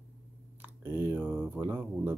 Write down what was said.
Et voilà, on a